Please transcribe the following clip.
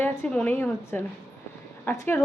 আছি মনেই হচ্ছে না। আজকে।